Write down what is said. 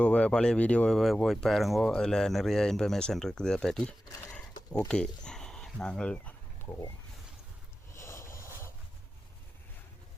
பழைய வீடியோ போய் பாருங்கோ, அதில் நிறைய இன்ஃபர்மேஷன் இருக்குது அதை பற்றி. ஓகே, நாங்கள் போவோம்.